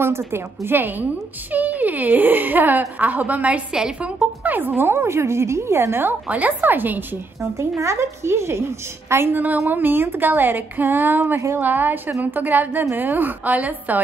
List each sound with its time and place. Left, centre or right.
0.0 s a woman's voice: right
7.5 s a woman's voice: right